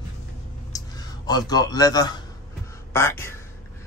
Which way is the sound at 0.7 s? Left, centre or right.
Centre.